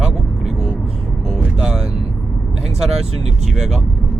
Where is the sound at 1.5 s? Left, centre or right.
Centre.